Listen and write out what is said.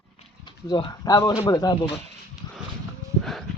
જો ધાબો છે બધો, ધાબો પર.